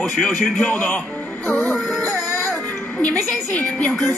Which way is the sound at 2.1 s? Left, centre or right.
Left.